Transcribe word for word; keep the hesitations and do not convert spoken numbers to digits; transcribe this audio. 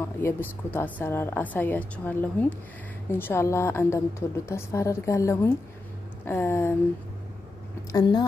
የብስኩት አሰራር አሳያችኋለሁኝ። ኢንሻአላህ እንደምትወዱት ተስፋ አደርጋለሁኝ እና።